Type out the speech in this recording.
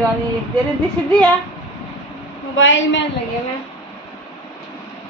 तेरी रिद्धि सिद्धि है। मोबाइल में लगे हुए।